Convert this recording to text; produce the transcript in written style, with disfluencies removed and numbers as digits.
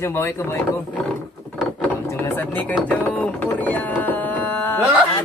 Chong, bawi ko, bawi ko. Kang Chong nasad ni Kang Chong. Purya.